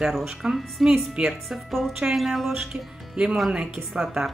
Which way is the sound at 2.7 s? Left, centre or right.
Centre.